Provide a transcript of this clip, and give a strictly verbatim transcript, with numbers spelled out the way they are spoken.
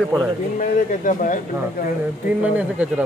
पड़ा है। तीन महीने से कचरा पड़ा है। हाँ, तीन, तीन महीने से कचरा।